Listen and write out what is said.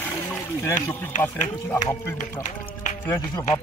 Seigneur, je prie, Seigneur, que tu la remplisses maintenant. Seigneur Jésus, remplis.